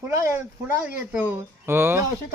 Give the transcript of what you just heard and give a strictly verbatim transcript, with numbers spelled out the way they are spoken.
फुला फुला येतो. हो. अशी.